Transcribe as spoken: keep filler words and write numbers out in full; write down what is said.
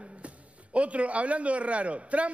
Otro, hablando de raro, Trump.